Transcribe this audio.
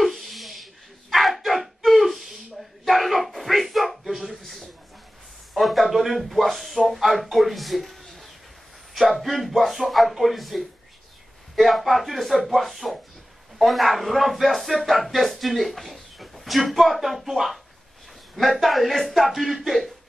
Elle te touche dans le nom puissant de Jésus-Christ. On t'a donné une boisson alcoolisée. Tu as bu une boisson alcoolisée. Et à partir de cette boisson, on a renversé ta destinée. Tu portes en toi maintenant l'instabilité.